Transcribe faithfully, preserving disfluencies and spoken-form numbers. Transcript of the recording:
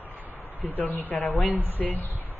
Escritor nicaragüense.